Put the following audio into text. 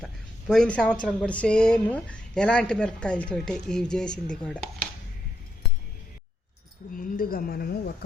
పోయిన సంవత్సరం కూడా సేమ్ ఎలాంటి మిరపకాయలతోటి ఇవి చేసింది కూడా. ఇప్పుడు ముందుగా మనము ఒక